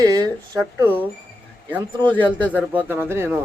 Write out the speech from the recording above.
Shirt ఎంత రోజు వెళ్తే సరిపోతుంది నేను.